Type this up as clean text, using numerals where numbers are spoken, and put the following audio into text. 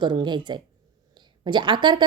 करून घ्यायचं आहे. म्हणजे आकार.